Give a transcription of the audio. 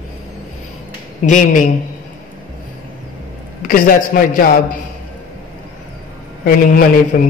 Gaming. Because that's my job, earning money from